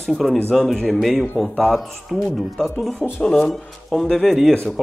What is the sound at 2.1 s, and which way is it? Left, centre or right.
Speech, centre.